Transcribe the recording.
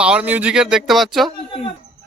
পাওয়ার মিউজিকের দেখতে পাচ্ছ।